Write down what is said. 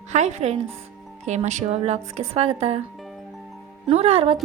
Hi friends, Hema Shiva ವ್ಲಾಗ್ಸ್ಗೆ ಸ್ವಾಗತ. 160.